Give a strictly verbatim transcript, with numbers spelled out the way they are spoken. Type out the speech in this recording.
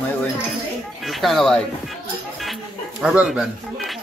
Lately, just kind of like, I've really been.